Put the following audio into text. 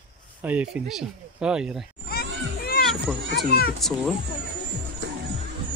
هيا فين هاي راهي. شوفوا الخوت اللي كتصور.